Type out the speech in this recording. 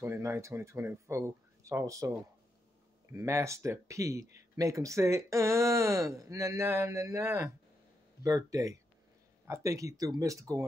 29, 2024. It's also Master P. Make him say, na na na na. Birthday. I think he threw Mystikal.